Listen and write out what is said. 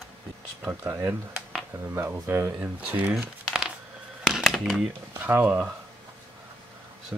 Just plug that in, and then that will go into the power. So